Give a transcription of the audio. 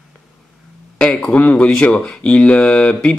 Ecco, comunque dicevo, il